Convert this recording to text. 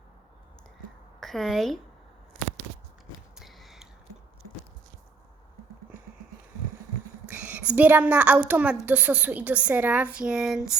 Okej. Zbieram na automat do sosu i do sera, więc.